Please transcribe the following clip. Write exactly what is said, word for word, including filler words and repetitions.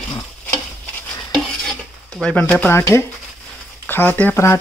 तो भाई बन रहे पराठे, खाते हैं पराठे।